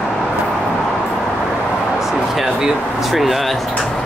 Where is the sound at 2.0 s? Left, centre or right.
Centre.